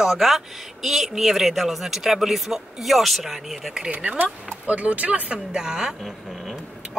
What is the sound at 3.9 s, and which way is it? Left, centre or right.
Speech, right.